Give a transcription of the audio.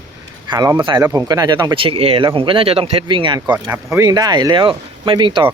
หาล้อมาใส่แล้วผมก็น่าจะต้องไปเช็คแอร์แล้วผมก็น่าจะต้อง test วิ่งงานก่อนนะครับถ้าวิ่งได้แล้วไม่วิ่งต่อ